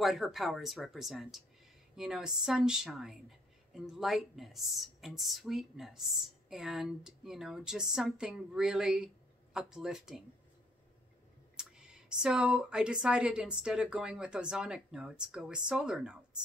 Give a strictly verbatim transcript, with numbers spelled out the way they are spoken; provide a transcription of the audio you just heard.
What her powers represent. You know, sunshine and lightness and sweetness and, you know, just something really uplifting. So I decided instead of going with ozonic notes, go with solar notes.